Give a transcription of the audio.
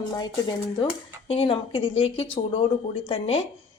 നന്നായിട്ട് വെന്തു. ഇനി നമുക്കിതിലേക്ക് ചൂടോടുകൂടി തന്നെ